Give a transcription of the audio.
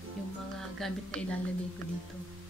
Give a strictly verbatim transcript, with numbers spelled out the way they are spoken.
Yung mga gamit na ilalagay ko dito.